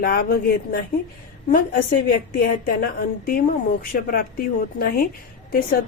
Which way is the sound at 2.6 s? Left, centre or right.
Left.